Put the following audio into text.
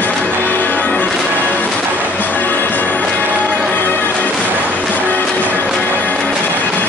(no speech)